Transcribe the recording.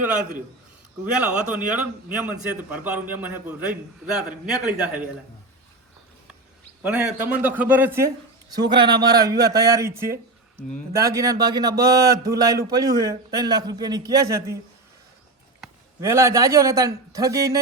રાત્રે વહેલા વાતો નહીં હેડો ને, મહેમાન છે તો ભરપારું મહેમાન હે, કોઈ રહીને રાત્રે નીકળી જાય વહેલા. પણ એ તમને તો ખબર જ છે, છોકરાના મારા વિવાહ તૈયારી જ છે. દાગીના ને બાગીના બધું લાયેલું પડ્યું છે. 3 લાખ રૂપિયાની કેશ હતી. વહેલા જાજો ને તાન ઠગી નહીં.